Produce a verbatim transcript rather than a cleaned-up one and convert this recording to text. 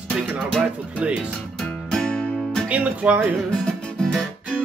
Taking our rightful place in the choir.